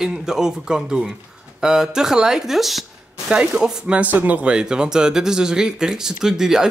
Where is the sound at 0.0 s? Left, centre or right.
Centre.